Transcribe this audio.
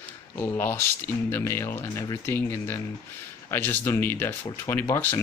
lost in the mail and everything, and then I just don't need that for 20 bucks.